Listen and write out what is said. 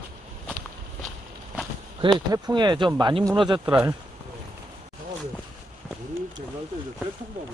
그래, 태풍에 좀 많이 무너졌더라. 우리 옛날 때 이제 대통령.